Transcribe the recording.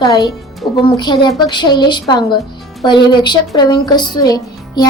काळे, उपमुख्याध्यापक शैलेश पांगळ, पर्यवेक्षक प्रवीण कस्तुरे.